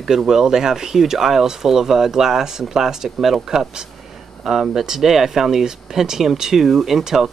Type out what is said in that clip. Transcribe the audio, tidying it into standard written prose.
Goodwill. They have huge aisles full of glass and plastic metal cups. But today I found these Pentium 2 Intel.